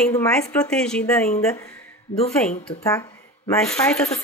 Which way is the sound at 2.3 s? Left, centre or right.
Centre.